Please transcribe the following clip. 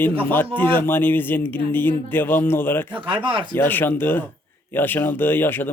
Maddi ve manevi zenginliğin devamlı olarak Ya karma karışık değil mi? yaşandığı, yaşanıldığı, yaşadığımız.